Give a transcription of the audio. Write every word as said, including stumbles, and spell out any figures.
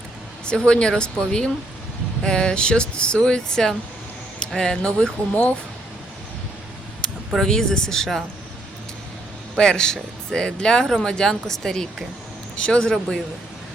Сьогодні розповім, е, що стосується е, нових умов про візи С Ш А. Перше, це для громадян Коста-Ріки. Що зробили?